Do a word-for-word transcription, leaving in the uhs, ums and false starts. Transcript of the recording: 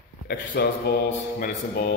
Exercise balls, medicine balls.